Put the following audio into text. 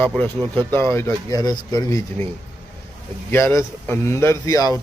આ પ્રશ્નો થતા હોય તો અગિયારસ કરવી જ નહીં. અગિયારસ અંદરથી આવતા.